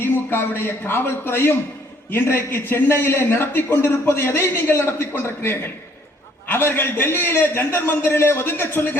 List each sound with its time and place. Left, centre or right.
0.0 s a man's voice: left